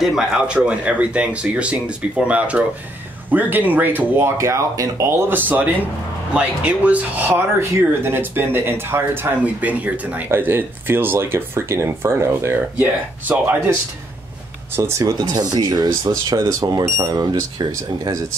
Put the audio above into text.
Did my outro and everything, so you're seeing this before my outro. We were getting ready to walk out, and all of a sudden, like, it was hotter here than it's been the entire time we've been here tonight. It feels like a freaking inferno there. Yeah, so I just... So let's see what the temperature is. Let's try this one more time. I'm just curious. And guys, it's